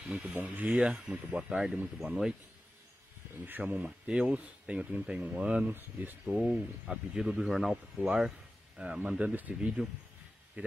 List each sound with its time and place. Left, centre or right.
0.3 s speech: right; by 2.3 s centre
3.4 s speech: right
3.8 s speech: centre
5.7 s speech: right
6.3 s speech: centre